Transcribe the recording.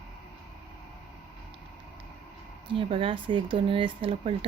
हे बघा, असं एक दोन वेळेस त्याला पलटत.